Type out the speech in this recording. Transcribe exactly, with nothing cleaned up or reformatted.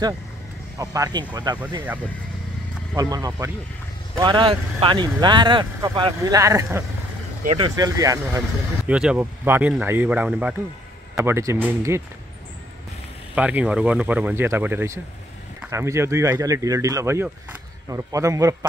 अब पार्किङ खोज्दा खोज्दै अब अलमलमा परियो। पर पानी लाएर कपाल मिलाएर फोटो सेल्फी हान्नु हान्छ। यो चाहिँ अब मेन हाइवेबाट आउने बाटो, यतापट्टि चाहिँ मेन गेट। पार्किङहरू गर्नु पऱ्यो भने चाहिँ यतापट्टि रहेछ। हामी चाहिँ दुई भाइ चाहिँ अलिक ढिलो ढिलो भयो। हाम्रो पदमपुर।